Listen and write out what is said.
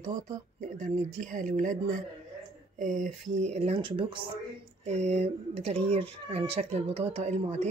بطاطا نقدر نديها لولادنا في ال lunch box بتغيير عن شكل البطاطا المعتاد.